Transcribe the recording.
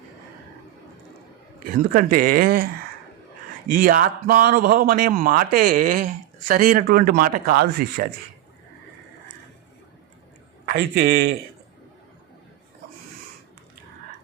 ఎందుకంటే ఈ ఆత్మానుభవం అనే మాటే సరైనటువంటి మాట కాదు శిష్యాజీ. అయితే.